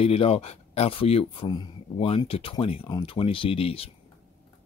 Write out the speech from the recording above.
It all out for you from 1 to 20 on 20 CDs.